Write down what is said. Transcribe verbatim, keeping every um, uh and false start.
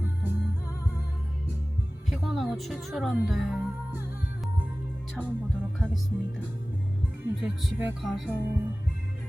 너무 피곤하고 출출한데 참아보도록 하겠습니다. 이제 집에 가서.